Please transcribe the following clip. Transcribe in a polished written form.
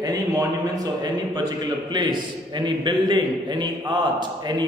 Any monuments or any particular place, any building, any art, any